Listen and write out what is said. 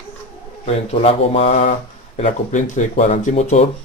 Reventó la goma, el acople entre cuadrante y motor.